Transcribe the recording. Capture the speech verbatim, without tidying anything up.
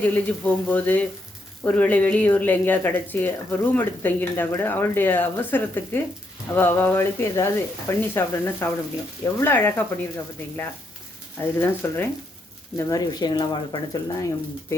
Village போகும்போது ஒரு வேளை வெளியூரில் எங்கேயாவது கிடச்சி அப்போ ரூம் எடுத்து தங்கியிருந்தா கூட அவளுடைய அவசரத்துக்கு அவள் அவ அவளுக்கு ஏதாவது பண்ணி சாப்பிடணுன்னா சாப்பிட முடியும். எவ்வளோ அழகாக பண்ணியிருக்கா பார்த்தீங்களா? அதுக்கு தான் சொல்கிறேன், இந்த மாதிரி விஷயங்கள்லாம் அவளை பண்ண சொல்லலாம். என்.